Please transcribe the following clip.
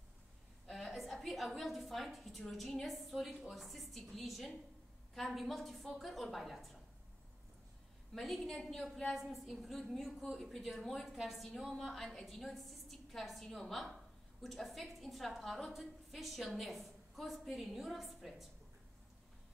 As appear a well-defined heterogeneous solid or cystic lesion, can be multifocal or bilateral. Malignant neoplasms include mucoepidermoid carcinoma and adenoid cystic carcinoma, which affect intraparotid facial nerve, cause perineural spread.